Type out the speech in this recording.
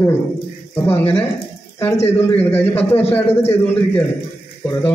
അപ്പൊ അങ്ങനെ ആണ് ചെയ്തുകൊണ്ടിരിക്കുന്നത്. കഴിഞ്ഞ 10 വർഷമായിട്ട് ഇത് ചെയ്തുകൊണ്ടിരിക്കുകയാണ്. കുറെ.